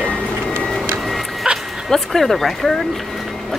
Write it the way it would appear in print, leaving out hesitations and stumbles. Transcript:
Let's clear the record.